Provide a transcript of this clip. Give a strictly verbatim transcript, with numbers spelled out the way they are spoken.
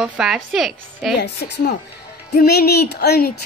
Five, six. Eh? Yeah, six more. Do we need only